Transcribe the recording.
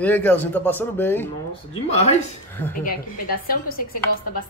Ei, Guelzinho, tá passando bem, hein? Nossa, demais. Vou pegar aqui um pedação que eu sei que você gosta bastante.